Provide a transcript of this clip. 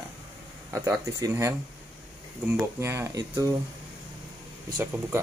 Atau aktif in hand, gemboknya itu bisa kebuka.